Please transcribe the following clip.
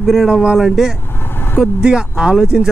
Upgrade అవ్వాలంటే కొద్దిగా ఆలోచించాలి.